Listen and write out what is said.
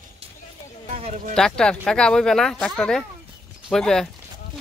Tractor কাকা বইবে না, ট্রাক্টরে বইবে।